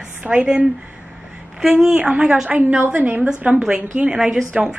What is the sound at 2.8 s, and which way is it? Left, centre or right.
A woman's voice, right.